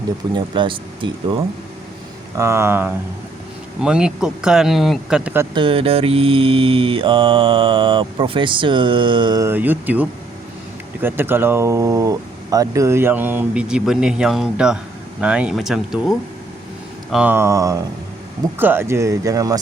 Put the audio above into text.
Dia punya plastik tu. Mengikutkan kata-kata dari Profesor YouTube, dia kata kalau ada yang biji benih yang dah naik macam tu, buka je, jangan.